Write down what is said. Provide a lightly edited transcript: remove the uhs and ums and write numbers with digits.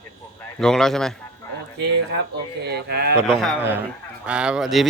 ลงแล้วใช่ไหม โอเคครับ โอเคครับ กดลง สวัสดี ดี